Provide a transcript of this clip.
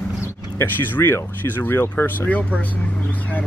Yeah, she's real. She's a real person. Real person who's had